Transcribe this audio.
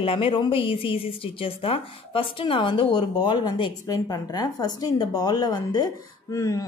எல்லாமே ரொம்ப easy easy stitches தான். ஃபஸ்ட்டு நான் வந்து ஒரு பால் வந்து எக்ஸ்பிளைன் பண்ணுறேன். ஃபஸ்ட்டு இந்த பாலில் வந்து